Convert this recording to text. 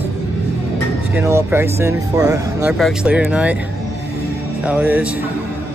Just getting a little practice in before another practice later tonight. That's how it is.